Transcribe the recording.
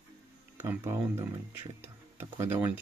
Компаундом или что это. Такое довольно-таки.